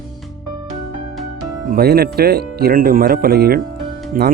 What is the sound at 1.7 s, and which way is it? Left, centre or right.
Speech, right.